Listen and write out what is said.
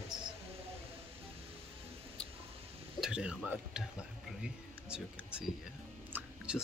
Today I'm at the library, as you can see here. Just